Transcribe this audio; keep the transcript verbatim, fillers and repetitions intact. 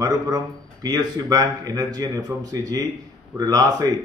மறுபுறம் P S U bank, energy and F M C G ஒரு லாஸை.